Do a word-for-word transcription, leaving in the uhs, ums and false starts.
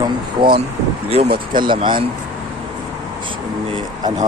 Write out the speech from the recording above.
اخوان، اليوم بتكلم عن اني عن.